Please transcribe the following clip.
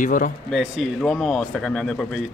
Beh sì, l'uomo sta cambiando le proprie.